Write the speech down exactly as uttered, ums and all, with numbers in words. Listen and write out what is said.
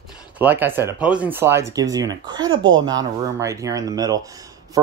So like I said, opposing slides gives you an incredible amount of room right here in the middle. For